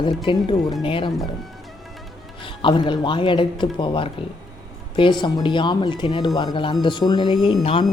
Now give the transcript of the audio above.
அதற்கென்று ஒரு நேரம் வரும். அவர்கள் வாயடைத்து போவார்கள், பேச முடியாமல் திணறுவார்கள். அந்த சூழ்நிலையை நான்